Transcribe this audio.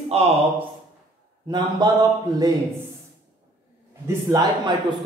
Of number of lens. This light microscope.